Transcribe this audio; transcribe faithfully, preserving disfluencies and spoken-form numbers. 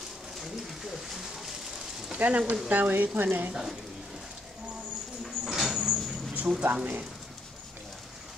敢若阮兜的彼款的厨房的。